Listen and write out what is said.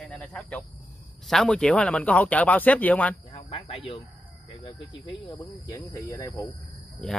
Cây này là 60. 60 triệu hay là mình có hỗ trợ bao ship gì không anh? Dạ không, bán tại vườn. Cái chi phí bứng chuyển thì ở đây phụ. Dạ.